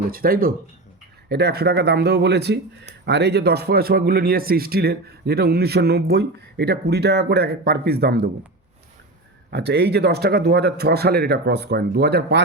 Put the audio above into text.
বলেছি, তাই তো? এটা 100 টাকা দাম দেবো বলেছি। আর এই যে 10 পয়সাগুলো নিয়ে এসেছি স্টিলের, যেটা 1990, এটা 20 টাকা করে এক এক পার পিস দাম দেবো। আচ্ছা, এই যে 10 টাকা 2006 সালের এটা ক্রস কয়েন, 2005।